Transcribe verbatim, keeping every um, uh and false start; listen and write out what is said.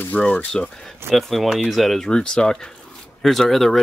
Grower, so definitely want to use that as rootstock. Here's our other red.